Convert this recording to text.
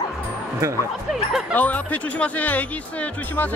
앞에 조심하세요. 애기 있어요. 조심하세요.